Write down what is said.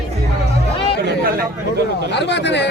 తర్వాతనే.